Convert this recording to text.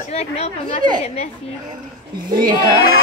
You're like, nope, I'm not going to get messy. Yeah.